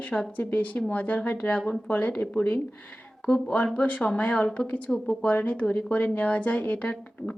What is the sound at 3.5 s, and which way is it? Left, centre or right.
Speech, left.